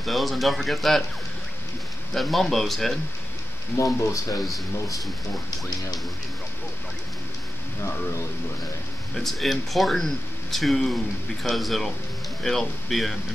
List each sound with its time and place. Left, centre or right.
0.0 s speech: centre
2.1 s speech: centre
3.7 s speech: left
9.1 s speech: centre